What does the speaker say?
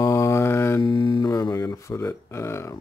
Where am I going to put it?